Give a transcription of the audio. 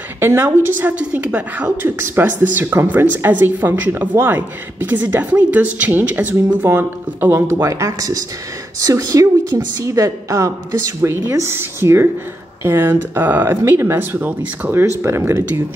And now we just have to think about how to express the circumference as a function of y, because it definitely does change as we move on along the y-axis. So here we can see that this radius here, and I've made a mess with all these colors, but I'm going to do